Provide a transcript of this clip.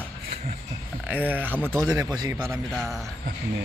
예, 한번 도전해 보시기 바랍니다. 네.